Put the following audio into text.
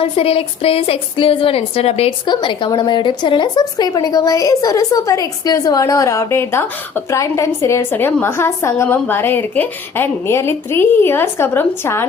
Serial express exclusive and instant அப்டேட்ஸ்க்கு மறக்காம நம்ம YouTube சேனலை சப்ஸ்கிரைப் பண்ணிக்கோங்க. எஸ், ஒரு சூப்பர் எக்ஸ்க்ளூசிவான ஒரு அப்டேட் தான். பிரைம் டைம் சீரியல்ஸோடைய மகா சங்கமம் வர இருக்கு. அண்ட் நியர்லி 3 இயர்ஸ்க்கு அப்புறம் சேனல்.